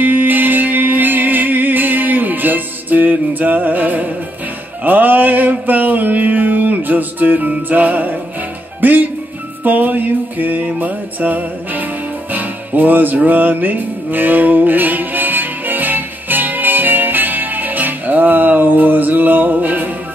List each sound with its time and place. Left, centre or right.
0.0 s music: right
4.8 s mantra: right
8.8 s music: right